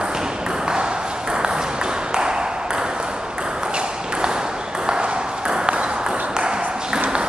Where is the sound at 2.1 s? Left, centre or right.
Centre.